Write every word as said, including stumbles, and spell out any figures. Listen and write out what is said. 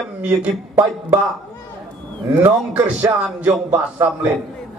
Ye ki pai ba nong kershan jong ba Samlin.